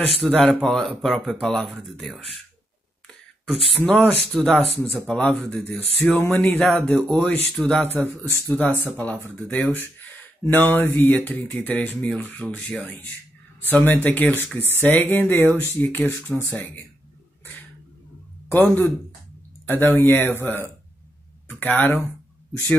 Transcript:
Estudar a própria palavra de Deus. Porque se nós estudássemos a palavra de Deus, se a humanidade hoje estudasse a palavra de Deus, não havia 33 mil religiões. Somente aqueles que seguem Deus e aqueles que não seguem. Quando Adão e Eva pecaram, os seus